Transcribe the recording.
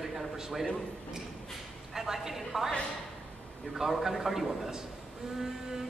To kind of persuade him? I'd like a new car. New car? What kind of car do you want, Bess?